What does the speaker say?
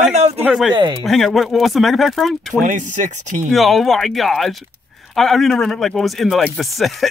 One of these days. Wait, hang on. What's the Mega Pack from? 2016. Oh my gosh. I don't even remember like what was in the set.